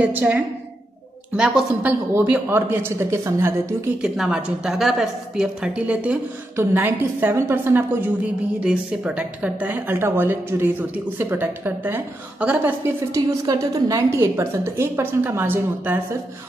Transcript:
अच्छा है। मैं आपको सिंपल वो भी और भी अच्छे तरीके से समझा देती हूँ कि कितना मार्जिन होता है। अगर आप SPF 30 लेते हैं तो 97% आपको UVB raise से प्रोटेक्ट करता है, अल्ट्रावायलेट जो रेज होती है उससे प्रोटेक्ट करता है। अगर आप SPF 50 use करते हो तो 98%, तो 1% का मार्जिन होता है सिर्फ।